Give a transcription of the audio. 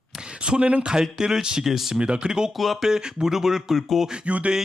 손에는 갈대를 쥐게 했습니다. 그리고 그 앞에 무릎을 꿇고 유대의